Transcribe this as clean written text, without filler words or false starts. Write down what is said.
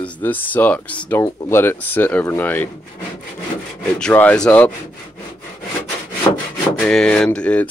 This sucks. Don't let it sit overnight. It dries up and it